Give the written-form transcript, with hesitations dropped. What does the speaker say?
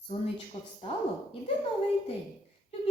Сонечко встало, іде новий день. Любі.